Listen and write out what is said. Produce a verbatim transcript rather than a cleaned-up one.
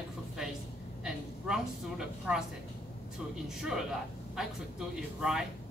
Could face and run through the process to ensure that I could do it right.